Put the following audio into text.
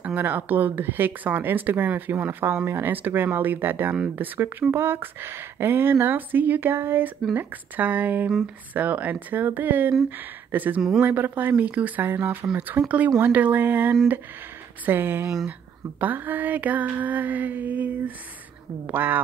I'm going to upload the pics on Instagram. If you want to follow me on Instagram, I'll leave that down in the description box. And I'll see you guys next time. So until then, this is Moonlight Butterfly Miku signing off from her Twinkly Wonderland, saying bye, guys. Wow.